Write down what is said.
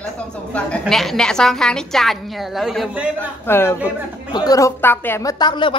អ្នកសងខាងនេះចាញ់ឥឡូវយើងប្រកួតហូបតក់ទៀតមើលតក់លើក។